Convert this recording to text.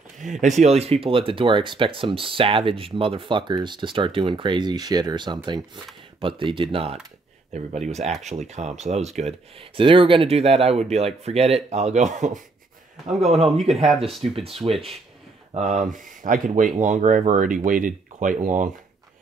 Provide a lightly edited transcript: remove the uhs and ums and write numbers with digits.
I see all these people at the door. I expect some savage motherfuckers to start doing crazy shit or something, but they did not. Everybody was actually calm, so that was good. So they were going to do that, I would be like, forget it, I'll go home. I'm going home. You could have this stupid Switch. I could wait longer. I've already waited quite long.